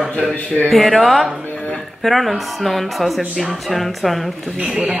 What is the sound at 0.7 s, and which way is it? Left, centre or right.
A woman's voice, centre.